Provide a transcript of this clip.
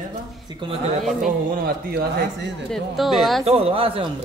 Sí, como que de patojo uno batido hace. Ah, sí, de todo. De todo hace, hombre.